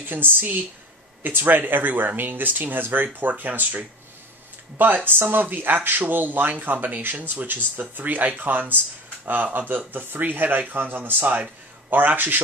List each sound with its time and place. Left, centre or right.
0.0 s a woman's voice: right